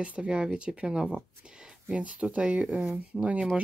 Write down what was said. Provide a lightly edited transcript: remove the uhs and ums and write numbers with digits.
Stawiała, wiecie, pionowo. Więc tutaj no nie może.